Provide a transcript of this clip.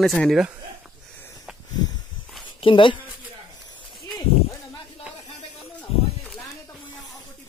नै छ यहाँनिर। किन दाइ?